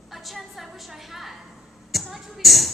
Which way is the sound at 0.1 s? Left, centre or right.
Centre.